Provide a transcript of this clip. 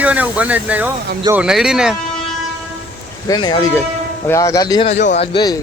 ને એવું બને જ નહીં હો. આમ જો નડી ને ટ્રેન આવી ગઈ. હવે આ ગાડી છે ને જો આજ બે.